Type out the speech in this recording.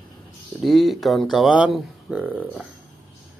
Jadi kawan-kawan,